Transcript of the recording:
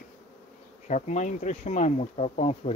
Și acum intră și mai mult, că acum am.